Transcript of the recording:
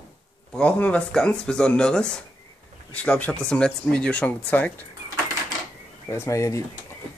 Brauchen wir was ganz Besonderes. Ich glaube, ich habe das im letzten Video schon gezeigt. Erstmal hier die.